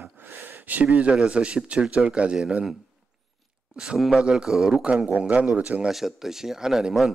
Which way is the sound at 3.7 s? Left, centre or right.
Centre.